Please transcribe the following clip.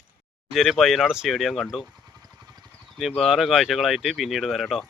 Manjeri Payyanad stadium കണ്ടു. ഇനി വേറെ കാഴ്ചകളായിട്ട് പിന്നീട് വരാം കേട്ടോ.